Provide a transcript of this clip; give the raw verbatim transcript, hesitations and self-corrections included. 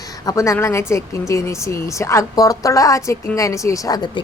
അപ്പോൾ ഞങ്ങളങ്ങനെ check in ചെയ്തതിന് ശേഷം, പുറത്തുള്ള ആ ചെക്കിങ് കഴിഞ്ഞ ശേഷം അകത്തേക്ക്.